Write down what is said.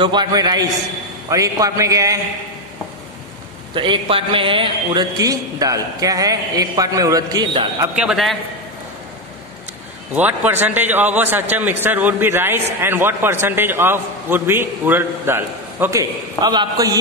दो पार्ट में राइस और एक पार्ट में क्या है, तो एक पार्ट में है उड़द की दाल। क्या है, एक पार्ट में उड़द की दाल। अब क्या बताया, what percentage of such a mixture would be rice and what percentage of would be urad dal. Okay, अब आपको ये